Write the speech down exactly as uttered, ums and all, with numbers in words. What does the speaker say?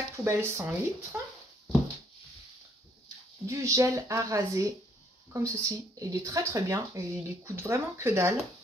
Poubelle cent litres. Du gel à raser, comme ceci. Il est très très bien et il coûte vraiment que dalle.